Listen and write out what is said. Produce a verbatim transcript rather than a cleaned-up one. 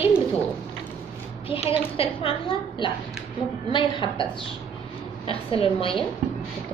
بتوعه. في حاجة مختلفة عنها؟ لا، ما يحبذش. هغسل المية. أحط.